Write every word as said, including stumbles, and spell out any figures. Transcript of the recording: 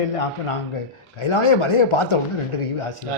இல்லை. அப்போ நாங்கள் கைலாய மலையை பார்த்த உடனே ரெண்டு கையும் ஆசீர்வாதம்.